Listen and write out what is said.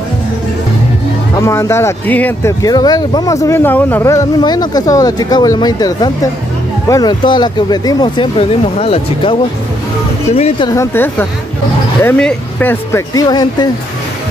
Vamos a andar aquí, gente. Quiero ver, vamos a subirnos a una rueda. Me imagino que esa es la Chicagua es la más interesante. Bueno, en todas las que venimos, siempre venimos a la Chicagua. Se mira interesante esta. Es mi perspectiva, gente.